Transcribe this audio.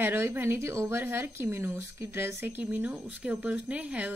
हेरोई पहनी थी। ओवर हर किमिनो, उसकी ड्रेस है किमिनो, उसके ऊपर उसने